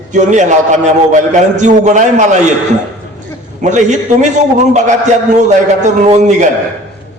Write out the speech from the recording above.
तो नेला होता मी मोबाईल, कारण ती उघडाय मला येत नाही. म्हटलं ही तुम्हीच उघडून बघा, त्यात नोंद आहे का, तर नोंद निघाली.